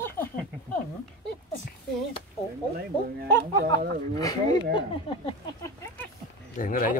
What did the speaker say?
Đừng lấy 10.000 không cho đó rồi mua số nha. Đừng có để.